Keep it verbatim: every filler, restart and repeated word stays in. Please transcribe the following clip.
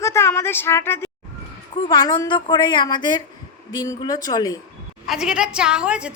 কথা, আমাদের সারাটা দিন খুব আনন্দ করেই আমাদের দিনগুলো চলে। আজকে এটা চা হয়েছে।